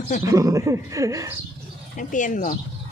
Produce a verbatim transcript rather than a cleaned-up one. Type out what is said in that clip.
ให้เปลี่ยนบ่